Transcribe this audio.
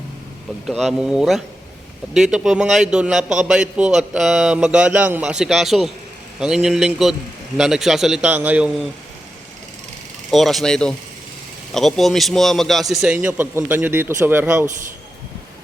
Pagkakamumura. At dito po mga idol, napakabait po at magalang, maasikaso ang inyong lingkod na nagsasalita ngayong oras na ito. Ako po mismo ang mag-assist sa inyo pagpunta nyo dito sa warehouse.